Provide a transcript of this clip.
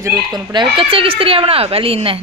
जरूरत कोनी पड़े। कच्चे किस तरिया बनाओ पहले इन्हें।